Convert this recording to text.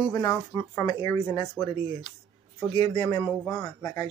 Moving on from an Aries, and that's what it is. Forgive them and move on, like I